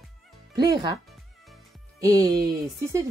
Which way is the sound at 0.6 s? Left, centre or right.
Centre.